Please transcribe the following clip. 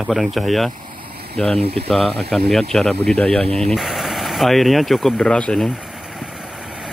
Padang Cahaya, dan kita akan lihat cara budidayanya ini. Airnya cukup deras ini.